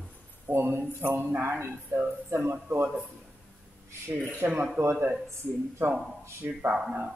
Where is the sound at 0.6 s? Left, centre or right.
Right.